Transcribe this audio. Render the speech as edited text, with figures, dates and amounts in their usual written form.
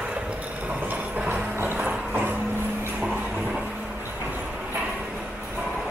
(no speech)